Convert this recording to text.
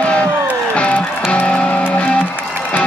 (no speech)